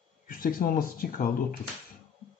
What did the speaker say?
180 olması için kaldı 30.